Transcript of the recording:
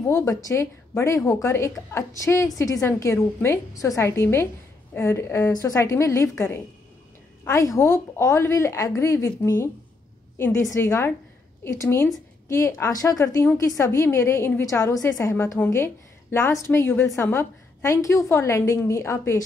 वो बच्चे बड़े होकर एक अच्छे सिटीज़न के रूप में सोसाइटी में लिव करें। I hope all will agree with me in this regard. It means कि आशा करती हूँ कि सभी मेरे इन विचारों से सहमत होंगे। लास्ट में you will sum up, thank you for lending me a patient.